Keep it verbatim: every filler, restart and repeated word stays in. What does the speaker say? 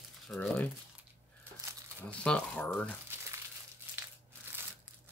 Really? That's not hard.